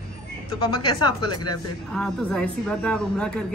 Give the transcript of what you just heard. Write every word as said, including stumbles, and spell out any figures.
तो मम्मा, कैसा आपको लग रहा है फिर? हाँ, तो जाहिर सी बात है, आप उमरा करके।